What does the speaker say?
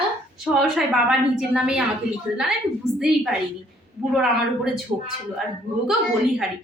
সহসায় বাবা নিজের নামেই আমাকে লিখে দিল। আমি বুঝতেই পারিনি বুড়োর আমার উপরে ঝোঁক ছিল, আর বুড়োকেও বলিহারি।